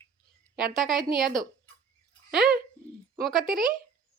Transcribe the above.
ಎಡ್ತಕಾಯ್ತು ನೀ ಅದು. ಹಾಂ, ಮಕ್ಕೋತೀರಿ.